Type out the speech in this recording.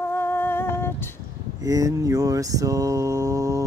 In your soul.